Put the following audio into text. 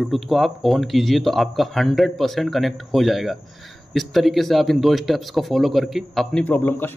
Bluetooth को आप on कीजिए तो आपका 100% कनेक्ट हो जाएगा। इस तरीके से आप इन दो स्टेप्स को फॉलो करके अपनी प्रॉब्लम का।